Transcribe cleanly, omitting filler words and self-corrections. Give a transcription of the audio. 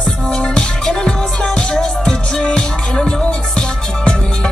Song. And I know it's not just a drink, and I know it's not the drink.